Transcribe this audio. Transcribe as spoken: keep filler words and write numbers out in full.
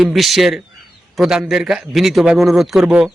বিশ্বের প্রধানদের কা- বিনীতভাবে অনুরোধ করব।